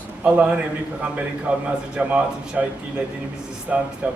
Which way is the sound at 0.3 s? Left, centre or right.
Centre.